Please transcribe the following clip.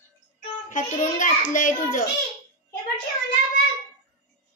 हातरून घातलंय तुझं. हे बघ, ठेवलं बघ.